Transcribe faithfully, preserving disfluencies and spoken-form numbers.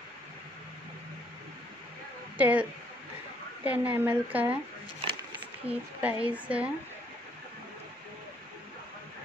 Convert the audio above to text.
Ten M L का है। इसकी प्राइस है।